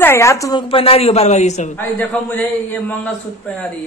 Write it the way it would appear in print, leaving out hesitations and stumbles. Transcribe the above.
यार तुम लोग पहना रही हो बार बार ये सब। भाई देखो मुझे ये मंगलसूत्र पहना रही है।